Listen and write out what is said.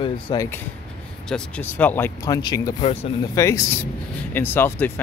It's like just felt like punching the person in the face in self-defense.